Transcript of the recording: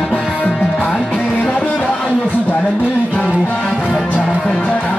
Ankeena dura Yesuus jaalalli kee.